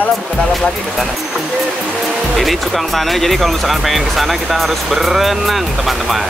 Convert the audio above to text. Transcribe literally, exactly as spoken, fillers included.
Dalam, ke dalam lagi ke sana. Ini Cukang Tanah, jadi kalau misalkan pengen ke sana kita harus berenang, teman-teman.